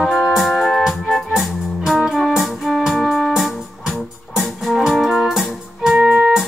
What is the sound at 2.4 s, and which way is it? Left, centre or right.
Music, centre.